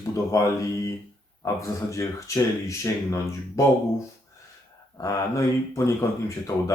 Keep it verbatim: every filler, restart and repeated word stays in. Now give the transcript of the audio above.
Budowali, a w zasadzie chcieli sięgnąć bogów. A, No i poniekąd im się to udało.